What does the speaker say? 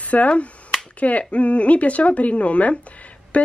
Che mi piaceva per il nome.